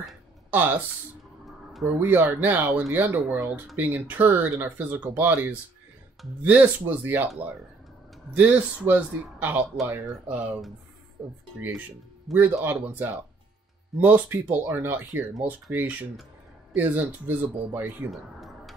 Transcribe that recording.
Us, where we are now in the underworld, being interred in our physical bodies, this was the outlier. This was the outlier of creation. We're the odd ones out. Most people are not here. Most creation isn't visible by a human.